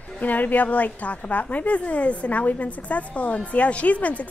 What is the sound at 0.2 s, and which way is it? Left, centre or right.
A woman's voice, left.